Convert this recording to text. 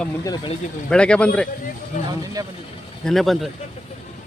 ಮುಂಜಾನೆ ಬೆಳಗ್ಗೆ. ಬೆಳಗ್ಗೆ ಬಂದ್ರಿ? ನಿನ್ನೆ ಬಂದ್ರಿ.